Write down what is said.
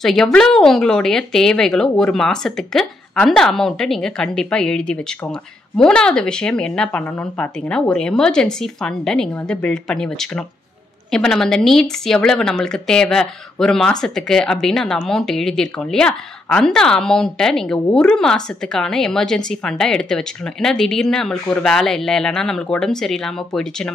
So எவ்வளவு உங்களுடைய தேவைகளோ ஒரு மாதத்துக்கு அந்த அமௌண்ட்டை நீங்கள் கண்டிப்பாக எழுதி வச்சுக்கோங்க. மூணாவது விஷயம் என்ன பண்ணணும்னு பார்த்தீங்கன்னா, ஒரு எமர்ஜென்சி ஃபண்டை நீங்கள் வந்து பில்ட் பண்ணி வச்சுக்கணும். இப்போ நம்ம அந்த நீட்ஸ் எவ்வளவு நம்மளுக்கு தேவை ஒரு மாதத்துக்கு அப்படின்னு அந்த அமௌண்ட் எழுதியிருக்கோம் இல்லையா, அந்த அமௌண்ட்டை நீங்கள் ஒரு மாதத்துக்கான எமர்ஜென்சி ஃபண்டாக எடுத்து வச்சுக்கணும். ஏன்னா திடீர்னு நம்மளுக்கு ஒரு வேலை இல்லை, இல்லைன்னா நம்மளுக்கு உடம்பு சரியில்லாமல் போயிடுச்சு,